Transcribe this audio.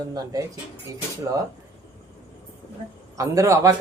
ఉందంటే ఈ ఫిష్లో అందరూ.